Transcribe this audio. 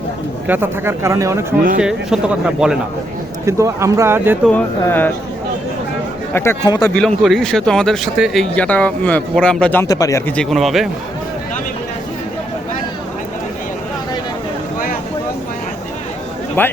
ক্রেতা থাকার কারণে অনেক সময় সে সত্য কথাটা বলে না। কিন্তু আমরা যেহেতু একটা ক্ষমতা বিলং করি, সেহেতু আমাদের সাথে এই ইয়াটা পরে আমরা জানতে পারি আর কি যে কোনোভাবে। ভাই।